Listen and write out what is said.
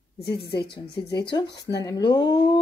زيت الزيتون. زيت الزيتون خصنا نعملو.